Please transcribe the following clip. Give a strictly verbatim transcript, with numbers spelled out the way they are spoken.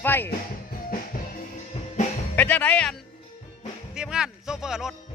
ไฟ เป็นจังไดอัน ทีมงานโซเฟอร์รถ